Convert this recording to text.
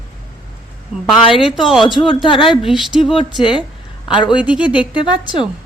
বাইরে তো অঝোর ধারায় বৃষ্টি পড়ছে, আর ওইদিকে দেখতে পাচ্ছ?